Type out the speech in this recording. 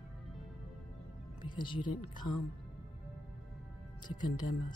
Because you didn't come to condemn us.